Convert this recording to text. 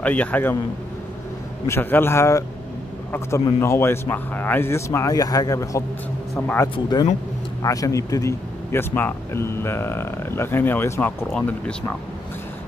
اي حاجة مشغلها أكتر من ان هو يسمعها. عايز يسمع اي حاجة بيحط سماعات في ودانه عشان يبتدي يسمع الأغاني أو يسمع القرآن اللي بيسمعه.